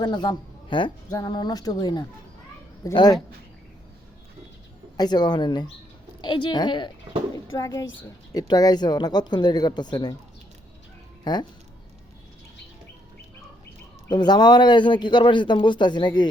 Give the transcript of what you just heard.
না যান। হ্যাঁ। যান, আমরা নষ্ট করি না, বুঝলেন এই, না? আইছো কখন এনে? এই যে। হ্যাঁ? একটু আগে আইছে। একটু আগে আইছো না? কতক্ষণ রেডি করতেছে নে? হ্যাঁ, তুমি জামা বানাবে আইছো না কি করবার তুমি বুঝতেছি নাকি?